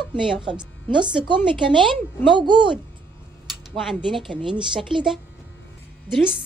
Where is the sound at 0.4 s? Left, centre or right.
Right.